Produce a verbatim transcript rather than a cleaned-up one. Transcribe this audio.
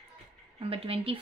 Number twenty.